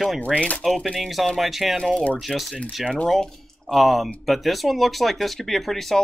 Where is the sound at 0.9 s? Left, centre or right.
Centre.